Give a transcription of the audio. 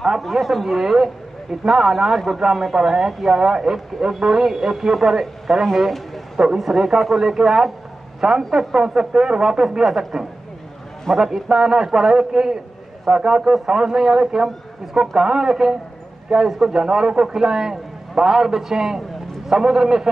आप ये समझिए, इतना अनाज गोड्डा में पड़ा है कि अगर एक बोरी एक के ऊपर करेंगे तो इस रेखा को लेके आप चांद तक पहुंच सकते हैं और वापस भी आ सकते हैं। मतलब इतना अनाज पड़ा है कि सरकार को समझ नहीं आ रहा कि हम इसको कहाँ रखें, क्या इसको जानवरों को खिलाएं, बाहर बेचें, समुद्र में।